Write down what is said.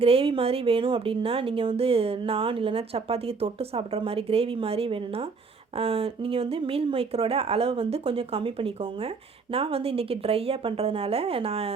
Gravy மாதிரி வேணும் அப்படின்னா நீங்கள் வந்து நான் இல்லைன்னா சப்பாத்திக்கு தொட்டு சாப்பிட்ற மாதிரி கிரேவி மாதிரி வேணும்னா நீங்கள் வந்து மீல் மேக்கரோட அளவு வந்து கொஞ்சம் கம்மி பண்ணிக்கோங்க. நான் வந்து இன்றைக்கி ட்ரையாக பண்ணுறதுனால நான்.